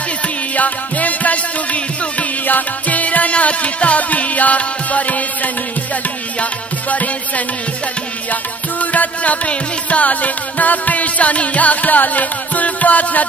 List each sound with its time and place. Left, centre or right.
0.6 s music: left
6.9 s music: left
8.9 s music: left